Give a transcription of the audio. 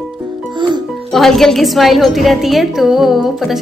और हल्की हल्की स्माइल होती रहती है तो पता।